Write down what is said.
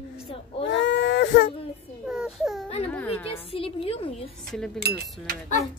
İşte orada. Anne, bu videoyu silebiliyor muyuz? Silebiliyorsun, evet.